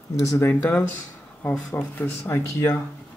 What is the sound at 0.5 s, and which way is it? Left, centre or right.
Speech, left.